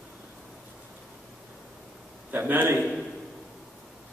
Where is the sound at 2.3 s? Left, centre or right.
Right.